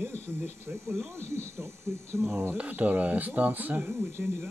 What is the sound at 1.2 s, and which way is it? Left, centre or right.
Speech, right.